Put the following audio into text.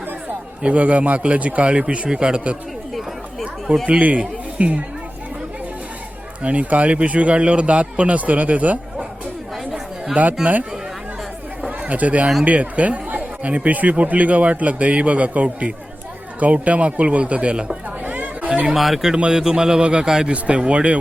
हे बघा, माकल्याची काळी पिशवी काढतात. कुठली? आणि काळी पिशवी काढल्यावर दात पण असतो ना त्याचा? दात नाही? अच्छा, ते अंडी आहेत काय? आणि पिशवी फुटली का वाट लागते. ही बघा कवटी, कवट्या माकुल बोलतात त्याला. आणि मार्केटमध्ये तुम्हाला बघा काय दिसतंय, वडे.